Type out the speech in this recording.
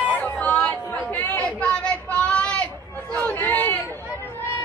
Go 5, okay. 8 5 8 5. Let's go, Kay.